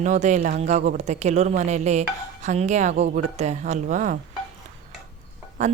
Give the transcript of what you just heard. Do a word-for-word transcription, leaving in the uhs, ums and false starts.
ತಿನ್ನೋದೇ ಇಲ್ಲ, ಹಾಗಾಗೋಗ್ಬಿಡುತ್ತೆ. ಕೆಲವ್ರ ಮನೆಯಲ್ಲಿ ಹಾಗೆ ಆಗೋಗ್ಬಿಡುತ್ತೆ ಅಲ್ವಾ?